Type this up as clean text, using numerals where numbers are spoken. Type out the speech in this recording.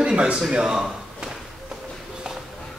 배터리만 있으면.